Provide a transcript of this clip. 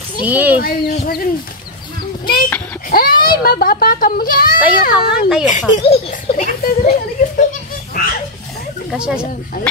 Si. Ay, mababa ka mo yan. Tayo ka nga, tayo ka. Kasi.